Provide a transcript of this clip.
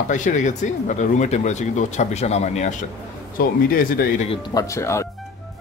28-এ রেখেছি, বাট রুমের টেম্পারেচার কিন্তু 26-এ নামায় নিয়ে আসে। সো মিডিয়া এসিটা এটা কিন্তু পারছে। আর